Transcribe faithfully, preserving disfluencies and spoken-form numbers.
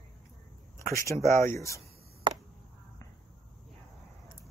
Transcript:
Christian values.